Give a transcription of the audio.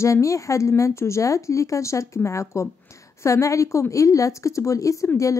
جميع هاد المنتوجات اللي كنشارك معكم. فما عليكم الا تكتبوا الاسم ديال.